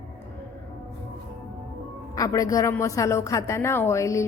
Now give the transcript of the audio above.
આપણે ગરમ મસાલો ખાતા ના હોય, લીલો.